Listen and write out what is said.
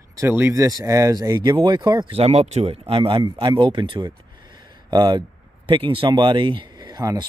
To leave this as a giveaway car, because I'm up to it. I'm open to it. Picking somebody on a